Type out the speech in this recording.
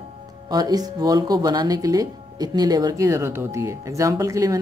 और इस वॉल को बनाने के लिए इतनी लेबर की ज़रूरत होती है। एग्जाम्पल के लिए मैंने